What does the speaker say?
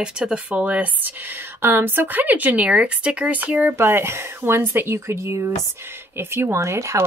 Life to the fullest. So kind of generic stickers here, but ones that you could use if you wanted.